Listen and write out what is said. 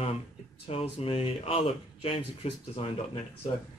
It tells me, oh look, james@crispdesign.net. So